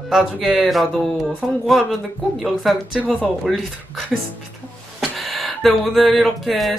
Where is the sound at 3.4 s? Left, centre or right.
Centre.